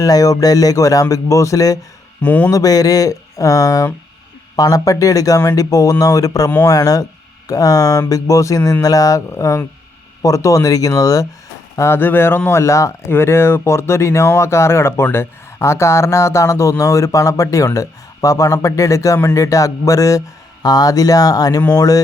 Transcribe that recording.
Live അപ്ഡേറ്റിലേക്ക് വരാം. Big ബോസിൽ 3 പേര് പണപ്പെട്ടി എടുക്കാൻ വേണ്ടി പോകുന്ന ഒരു പ്രൊമോയാണ് ബിഗ് ബോസിൽ നിന്ന് ഇന്നലെ പുറത്തു വന്നിരിക്കുന്നത്. അത് വേറൊന്നുമല്ല, ഇവർ പുറത്തൊരു ഇന്നോവ കാറ് കിടപ്പുണ്ട്. ആ കാറിനകത്താണെന്ന് തോന്നുന്നു ഒരു പണപ്പെട്ടിയുണ്ട്. അപ്പോൾ ആ പണപ്പെട്ടി എടുക്കാൻ വേണ്ടിയിട്ട് അക്ബർ, ആദില, അനുമോള്.